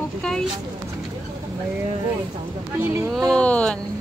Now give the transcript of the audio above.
Yun.